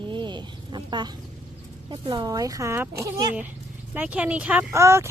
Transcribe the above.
เอาไป เรียบร้อยครับ โอเค ได้แค่นี้ครับ โอเค